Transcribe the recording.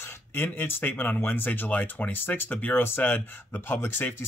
In its statement on Wednesday, July 26th, the Bureau said the Public Safety